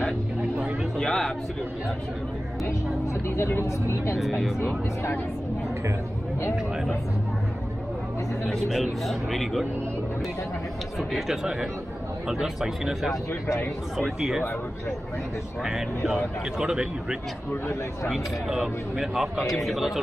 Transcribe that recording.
Yeah, absolutely, absolutely. So these are little sweet and spicy. They start. Okay. Yeah. Try it out. It This is a little smells really good. It has 100% So taste ऐसा है, हल्का spiciness है, salty है, and it's got a very rich, means मैंने half खा के मुझे पता चल।